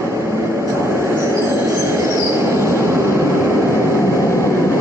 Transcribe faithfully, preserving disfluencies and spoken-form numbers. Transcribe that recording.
(no speech)